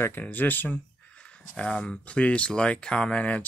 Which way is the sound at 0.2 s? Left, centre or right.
Left.